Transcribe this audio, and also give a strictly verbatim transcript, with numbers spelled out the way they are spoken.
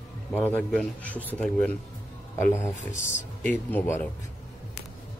ভালো থাকবেন, সুস্থ থাকবেন। আল্লাহ হাফেজ। ঈদ মোবারক।